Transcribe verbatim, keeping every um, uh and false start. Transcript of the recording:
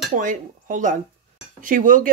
Point. Hold on. She will get.